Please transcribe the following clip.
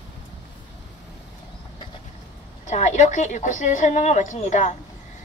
자, 이렇게 1코스의 설명을 마칩니다.